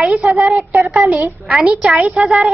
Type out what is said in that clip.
40,000 hectare खाली आणि 40,000.